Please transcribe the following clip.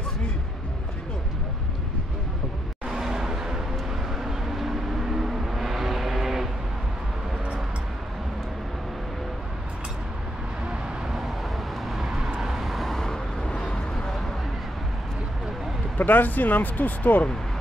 Подожди, нам в ту сторону.